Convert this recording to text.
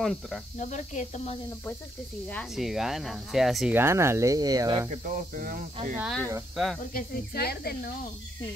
Contra. No, porque estamos haciendo apuestas que si gana. Si gana, o sea, si gana, ley, ella va. O sea, que todos tenemos que gastar. Porque si pierde, no.